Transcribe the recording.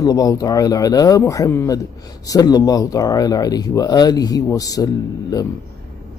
Allahu ta'ala ala Muhammad sallallahu ta'ala alayhi wa alihi wa sallam.